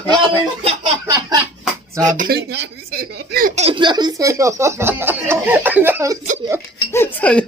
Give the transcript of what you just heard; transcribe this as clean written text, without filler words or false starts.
Sabi niya. Nangyari sa'yo? Nangyari sa'yo? Nangyari sa'yo? Sa'yo.